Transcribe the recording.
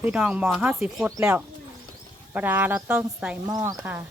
พี่น้องหม้อเฮาสิฟดแล้ว ปลาเราต้องใส่หม้อค่ะ